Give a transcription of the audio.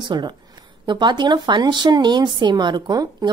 சொல்கிறோம். இங்கே பார்த்தீங்கன்னா ஃபங்க்ஷன் நேம் சேமாக இருக்கும். இங்கே.